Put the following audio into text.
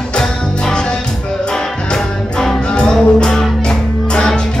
Down the temple and I know that you.